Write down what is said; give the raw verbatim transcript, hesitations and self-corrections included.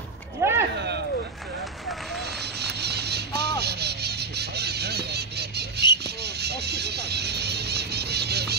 Yes!